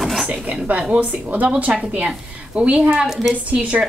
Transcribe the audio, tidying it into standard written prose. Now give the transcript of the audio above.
Mistaken, but we'll see. We'll double check at the end. But we have this t-shirt.